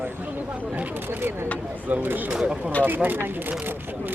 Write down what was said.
Залишили. Акуратно.